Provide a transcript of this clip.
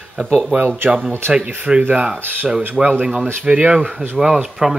A butt weld job, and we'll take you through that. So it's welding on this video as well as promised.